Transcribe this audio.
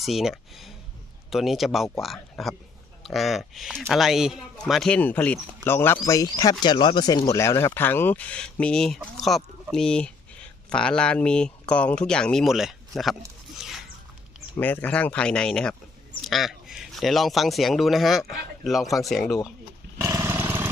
เนี่ย ตัวนี้จะเบากว่านะครับ อะไรมาเทนผลิตรองรับไว้แทบจะ100%หมดแล้วนะครับ ทั้งมีครอบมี ฝาลานมีกองทุกอย่างมีหมดเลยนะครับ แม้กระทั่งภายในนะครับ อ่ะเดี๋ยวลองฟังเสียงดูนะฮะ ลองฟังเสียงดู